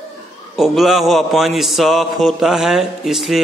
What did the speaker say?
उबला हुआ पानी साफ होता है, इसलिए।